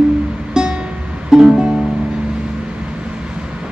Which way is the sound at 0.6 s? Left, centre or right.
Centre.